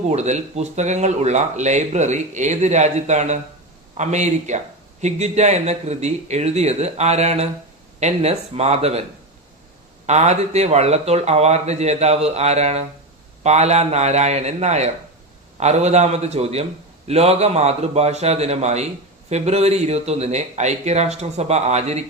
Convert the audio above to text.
കൂടുതൽ പുസ്തകങ്ങൾ ഉള്ള ലൈബ്രറി ഏത് രാജ്യത്താണ്? അമേരിക്ക. ഹിഗ്വിറ്റ എന്ന കൃതി എഴുതിയത് ആരാണ്? NS Madhavan. ആദ്യത്തെ വള്ളത്തോൾ അവാർഡ് ജേതാവ് ആരാണ്? പാലാ നാരായണൻ നായർ. 60-ാമത്തെ ചോദ്യം, ലോക മാതൃഭാഷാ ദിനമായി ഫെബ്രുവരി 21-നെ ഐക്യരാഷ്ട്രസഭ ആചരിക്കുന്നത്.